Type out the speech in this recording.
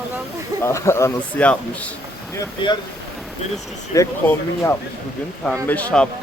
Anası yapmış. Ve kombin yapmış bugün. Pembe şapka.